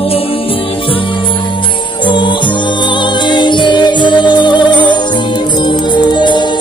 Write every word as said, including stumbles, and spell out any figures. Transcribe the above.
我爱你有几分？